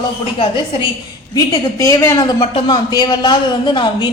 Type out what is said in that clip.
பிடிக்காது. சரி, வீட்டுக்கு தேவையானது மட்டும்தான், தேவையில்லாதது வந்து நான்.